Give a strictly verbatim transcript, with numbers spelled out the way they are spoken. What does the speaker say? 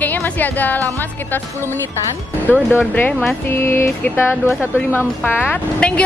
Kayaknya masih agak lama, sekitar sepuluh menitan. Tuh Dordrecht masih sekitar dua satu lima empat. Thank you.